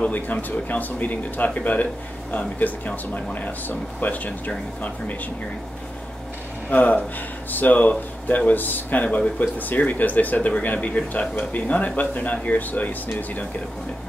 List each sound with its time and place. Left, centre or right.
0.1 s speech: left
6.7 s speech: left